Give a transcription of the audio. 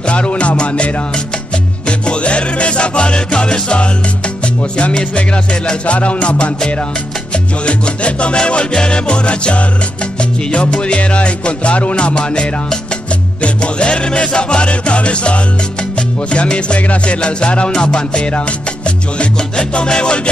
Una manera de poderme zafar el cabezal, o si a mi suegra se le alzara una pantera, yo de contento me volviera a emborrachar. Si yo pudiera encontrar una manera de poderme zafar el cabezal, o si a mi suegra se le alzara una pantera, yo de contento me volviera.